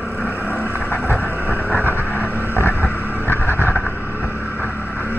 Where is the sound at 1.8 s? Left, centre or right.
Right.